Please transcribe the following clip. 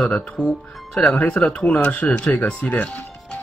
的凸，这两个黑色的凸呢是这个系列。